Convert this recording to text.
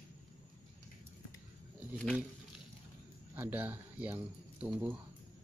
Ini ada yang tumbuh.